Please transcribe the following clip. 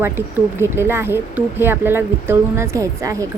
वाटी तूप घेतलेलं आहे. तूप हे आपल्याला वितळूनच घ्यायचं आहे.